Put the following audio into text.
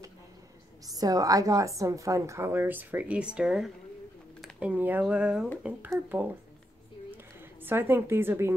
So I got some fun colors for Easter in yellow and purple. So I think these will be